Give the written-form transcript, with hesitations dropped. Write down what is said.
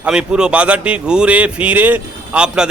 আমি পুরো বাজারটি ঘুরে ফিরে আপনাদের।